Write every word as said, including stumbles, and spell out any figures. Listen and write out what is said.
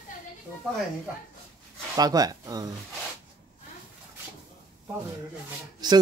这个八块钱一个。八块，嗯。八块钱一个。生。